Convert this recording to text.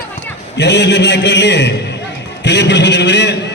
ಎಲ್ಲ ನಿರ್ಣಾಯಕರಲ್ಲಿ ತಿಳಿಯಪಡಿಸುವುದೇನೆಂದರೆ.